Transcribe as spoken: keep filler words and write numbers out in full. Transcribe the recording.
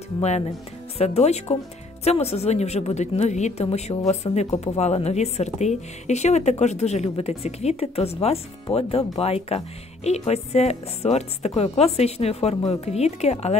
В мене в садочку. В цьому сезоні вже будуть нові, тому що восени купувала нові сорти. Якщо ви також дуже любите ці квіти, то з вас вподобайка. І ось це сорт з такою класичною формою квітки, але